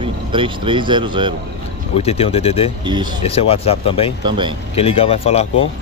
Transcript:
3300. 81 DDD? Isso. Esse é o WhatsApp também? Também. Quem ligar vai falar com?